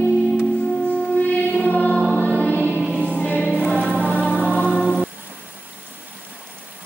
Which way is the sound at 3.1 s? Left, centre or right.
Left.